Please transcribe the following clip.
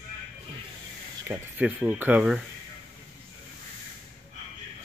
It's got the fifth wheel cover.